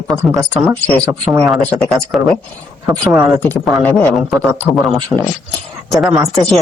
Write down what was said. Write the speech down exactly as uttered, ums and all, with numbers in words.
প্রথম কাস্টমার, সে সবসময় আমাদের সাথে কাজ করবে, সবসময় আমাদের থেকে পোনা নেবে এবং তথ্য পরামর্শ নেবে। যারা মাছ চাষি।